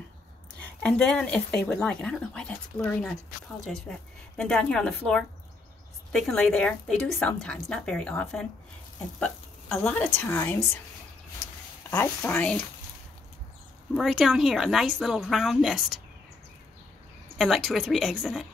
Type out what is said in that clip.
And then if they would like, and I don't know why that's blurry, and I apologize for that. Then down here on the floor, they can lay there. They do sometimes, not very often. But a lot of times, I find right down here, a nice little round nest and like 2 or 3 eggs in it.